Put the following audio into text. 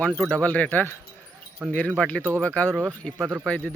1 to double rate. ಒಂದು ನೀರಿನ bottle ತೊಗೋಬೇಕಾದ್ರೂ 20 ರೂಪಾಯಿ ಇದ್ದಿದ್ದು.